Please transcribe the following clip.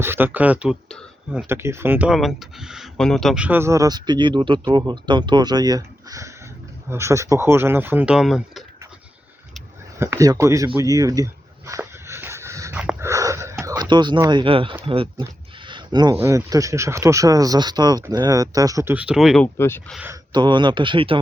Ось таке тут такий фундамент. Воно там ще зараз підійду до того, там теж є щось похоже на фундамент якоїсь будівлі. Хто знає, ну, точніше, хто ще застав те, що тут строїв хтось, то напишіть там.